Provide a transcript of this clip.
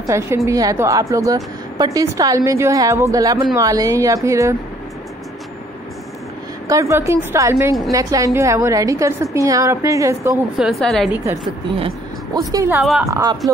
Fashion भी है। तो आप लोग पट्टी स्टाइल में जो है वो गला बनवा लें या फिर cut working style में नेक लाइन जो है वो रेडी कर सकती हैं और अपने ड्रेस को खूबसूरत सा रेडी कर सकती हैं। उसके अलावा आप लोग।